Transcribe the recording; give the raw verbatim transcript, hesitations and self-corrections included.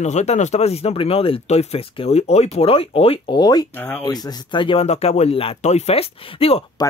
Ahorita nos estabas diciendo primero del Toy Fest, que hoy, hoy por hoy, hoy, hoy, Ajá, hoy. Se está llevando a cabo la Toy Fest. Digo, para